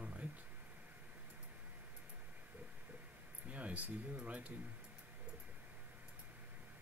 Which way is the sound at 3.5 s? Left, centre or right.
Right.